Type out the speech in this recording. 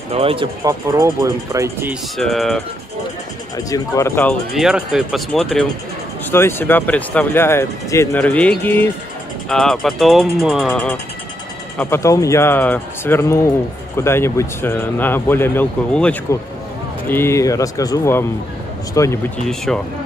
Давайте попробуем пройтись один квартал вверх и посмотрим, что из себя представляет День Норвегии. А потом я сверну куда-нибудь на более мелкую улочку и расскажу вам что-нибудь еще.